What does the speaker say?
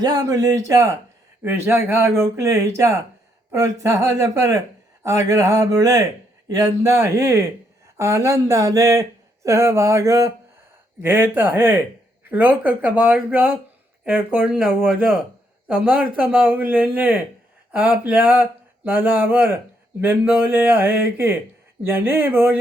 माझ्या मुलीच्या विशाखा गोखले हिच्या प्रोत्साहनपर आग्रहामुळे यंदाही आनंदाने सहभाग घेत आहे. श्लोक क्रमांक 89. समर्थ माऊलींनी आपल्या मनावर बिंबवले आहे की ज्यांनी भोजन.